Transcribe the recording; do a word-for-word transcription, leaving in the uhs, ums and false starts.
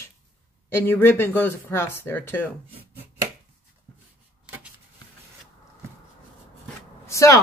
And your ribbon goes across there too. So.